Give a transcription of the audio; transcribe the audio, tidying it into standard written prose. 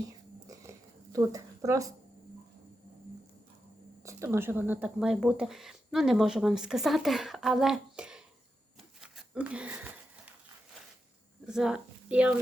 Тут просто, чи то може воно так має бути, ну не можу вам сказати, але я вам